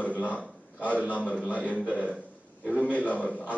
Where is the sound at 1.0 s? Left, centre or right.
Left.